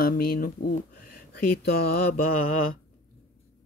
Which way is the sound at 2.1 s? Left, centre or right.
Left.